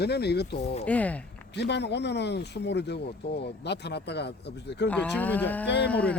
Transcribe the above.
전에는 이것도 예. 비만 오면은 수몰이 되고 또 나타났다가 없어지고 그런데 지금은 이제 떼물이.